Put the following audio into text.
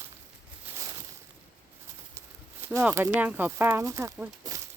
ลอกกันย่างเขาป่ามาคักเว้ย